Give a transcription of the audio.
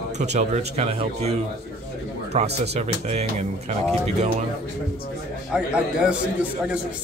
Coach Eldridge kind of help you process everything and kind of keep you going? I guess you could.